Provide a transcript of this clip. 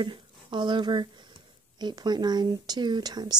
All over 8.92 times.